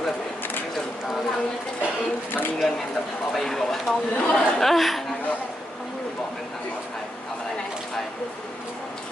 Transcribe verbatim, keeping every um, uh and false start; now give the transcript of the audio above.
แบบไม่เจอหลวงตาเลย มันมีเงินไงแต่เอาไปดีกว่า ยังไงก็ บอกเดินทางปลอดภัยทำอะไรปลอดภัย